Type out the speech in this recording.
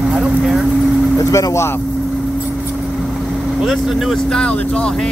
I don't care. It's been a while. Well, this is the newest style. It's all hand.